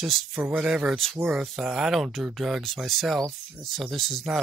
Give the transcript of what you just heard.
Just for whatever it's worth, I don't do drugs myself, so this is not